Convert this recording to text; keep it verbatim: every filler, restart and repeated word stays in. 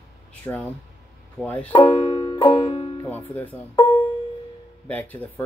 Strum twice, come off with their thumb. Back to the first.